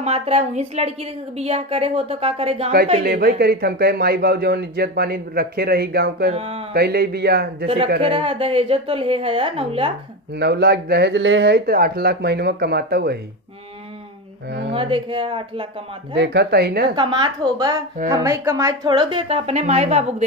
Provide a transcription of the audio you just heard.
कमात रहा, वहीं से लड़की के बियाह करे हो तो का करे गाँव कई तो लेबे करी, हम कहे माई बाबू जौन इज्जत पानी रखे रही गाँव कर, कई ले बियाह जैसे तो रखे रहा, दहेज तो ले है 9 लाख। 9 लाख दहेज ले है तो 8 लाख महीनवा कमाता वही। मुँह देखे 8 लाख कमात है। देखत ही ना। तो कमात होबा, हाँ। हमें कमाई थोड़ो देता, अपने माई बाबू के।